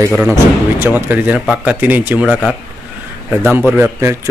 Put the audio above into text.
করা নকশা, খুবই চমৎকার ডিজাইন, পাক্কা 3 ইঞ্চি মোড়া কাঠ। এর দাম পড়বে আপনার।